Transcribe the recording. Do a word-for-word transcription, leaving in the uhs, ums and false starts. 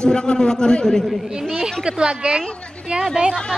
Ini ketua geng. Ya, baik.